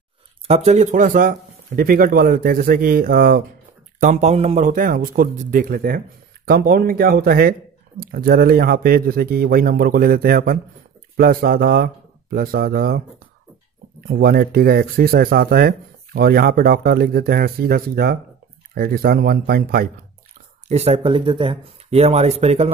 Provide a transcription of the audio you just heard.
अब चलिए थोड़ा सा डिफिकल्ट वाला लेते हैं, जैसे कि कंपाउंड नंबर होते हैं ना, उसको देख लेते हैं। कंपाउंड में क्या होता है जनरली, यहाँ पे जैसे कि वही नंबर को ले लेते हैं अपन, प्लस आधा प्लस आधा 180 का एक्सिस ऐसा आता है, और यहाँ पे डॉक्टर लिख देते हैं सीधा सीधा एडिशन 1.5, इस टाइप का लिख देते हैं। ये हमारा स्फेरिकल।